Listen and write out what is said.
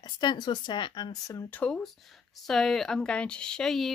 A stencil set and some tools. So I'm going to show you.